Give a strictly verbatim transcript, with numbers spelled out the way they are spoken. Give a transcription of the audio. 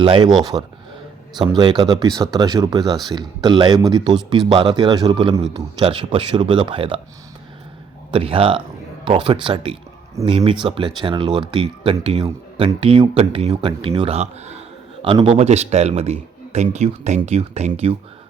Live offer, समजा एखादा piece सतराशे रुपयाचा असेल तर लाईव्हमध्ये तोच पीस बारा तेराशे रुपयाला मिळतो, चारशे पाचशे रुपयाचा फायदा. तर ह्या प्रॉफिटसाठी नेहमीच आपल्या चॅनलवरती continue continue continue continue राहा अनुपमाच्या स्टाईलमध्ये. Thank you, thank you, thank you.